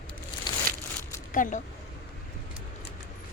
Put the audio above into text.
കണ്ടോ?